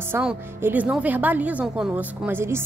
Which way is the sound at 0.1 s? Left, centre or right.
Centre.